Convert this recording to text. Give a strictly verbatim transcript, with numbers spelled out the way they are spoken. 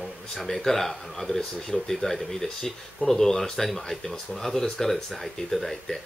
社名からあのアドレス拾っていただいてもいいですし、この動画の下にも入ってます。このアドレスからですね、入っていただいて。